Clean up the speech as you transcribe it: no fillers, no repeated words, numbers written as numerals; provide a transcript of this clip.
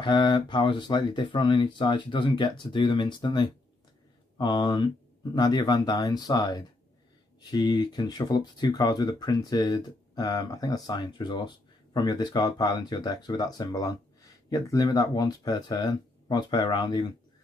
Her powers are slightly different on each side. She doesn't get to do them instantly. On Nadia Van Dyne's side, she can shuffle up to 2 cards with a printed, I think that's science resource, from your discard pile into your deck, so with that symbol on. You get to limit that once per turn, once per round even.